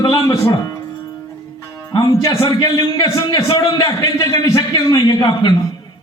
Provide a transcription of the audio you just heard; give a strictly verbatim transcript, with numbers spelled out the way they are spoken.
लांब सोडा. आमच्यासारखे लिंगे संगे सोडून द्या, त्यांच्याच्याने शक्यच नाही हे काम करणं.